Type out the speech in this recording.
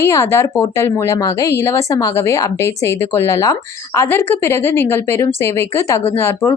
Aadhaar portal மூலமாக இலவசமாகவே update செய்து கொள்ளலாம். அதற்கு பிறகு நீங்கள் பெறும் சேவைக்கு தகுந்தாற்போல்.